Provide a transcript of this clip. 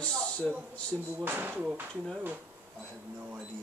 Symbol, wasn't it, or do you know? Or? I have no idea.